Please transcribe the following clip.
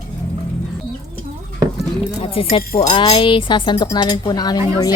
At si Seth po ay sasandok na rin po ng aming merienda.